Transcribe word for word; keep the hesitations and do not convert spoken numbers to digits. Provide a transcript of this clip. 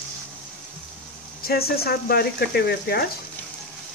छः से सात बारीक कटे हुए प्याज।